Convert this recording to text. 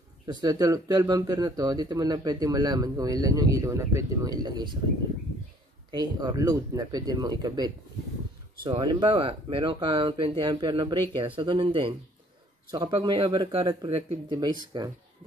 So, sa 12 ampere na to, dito mo na pwede malaman kung ilan yung ilaw na pwede mong ilagay sa kanya. Okay? Or load na pwede mong ikabit. So, halimbawa, meron kang 20 ampere na breaker. So, ganun din. So, kapag may overcurrent protective device ka,